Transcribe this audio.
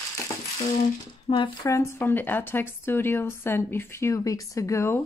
So my friends from the Airtag Studio sent me a few weeks ago.